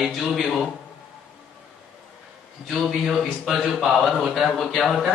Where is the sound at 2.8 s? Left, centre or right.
Centre.